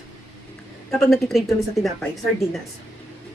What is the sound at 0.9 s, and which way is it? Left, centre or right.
Speech, centre.